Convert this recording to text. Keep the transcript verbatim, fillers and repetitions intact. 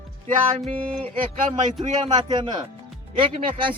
ते आम्ही एका मैत्री या नात्यानं एकमेकांशी.